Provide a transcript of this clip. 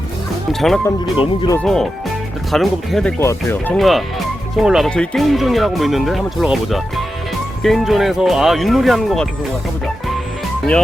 장난감 줄이 너무 길어서 다른 거부터 해야 될 것 같아요. 정우야, 정우 일로 와봐. 저기 게임존이라고 뭐 있는데 한번 저로 가보자. 게임존에서 아, 윷놀이 하는 것 같아. 정우야, 가보자. 안녕.